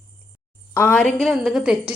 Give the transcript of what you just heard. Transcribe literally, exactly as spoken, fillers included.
ആരെങ്കിലും എന്തെങ്കിലും തെറ്റ്.